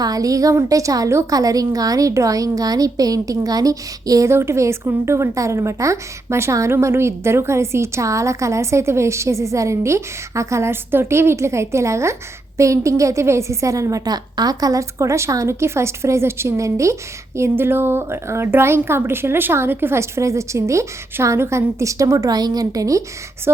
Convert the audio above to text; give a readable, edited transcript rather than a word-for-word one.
ఖాళీగా ఉంటే చాలు కలరింగ్ కానీ, డ్రాయింగ్ కానీ, పెయింటింగ్ కానీ ఏదో ఒకటి వేసుకుంటూ ఉంటారనమాట. మా షాను మను ఇద్దరూ కలిసి చాలా కలర్స్ అయితే వేస్ట్ చేసేసారండి. ఆ కలర్స్ తోటి వీటికైతే ఇలాగా పెయింటింగ్ అయితే వేసేసారనమాట. ఆ కలర్స్ కూడా షానుకి ఫస్ట్ ప్రైజ్ వచ్చిందండి. ఇందులో డ్రాయింగ్ కాంపిటీషన్లో షానుకి ఫస్ట్ ప్రైజ్ వచ్చింది. షానుకి అంత ఇష్టము డ్రాయింగ్ అంటేని. సో.